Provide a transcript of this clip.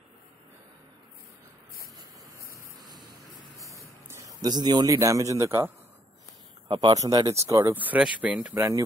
This is the only damage in the car. Apart from that, it's got a fresh paint, brand new.